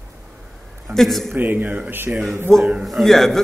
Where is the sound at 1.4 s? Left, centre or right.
Right.